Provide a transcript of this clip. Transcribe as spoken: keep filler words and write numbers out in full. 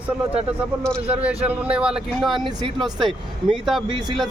చట్టసభల్లో రిజర్వేషన్లు ఉన్నాయి, వాళ్ళకి ఎన్నో అన్ని సీట్లు వస్తాయి. మిగతా బీసీల.